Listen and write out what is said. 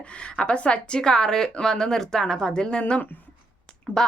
അപ്പം സച്ചി കാറ് വന്ന് നിർത്താണ്. അപ്പം അതിൽ നിന്നും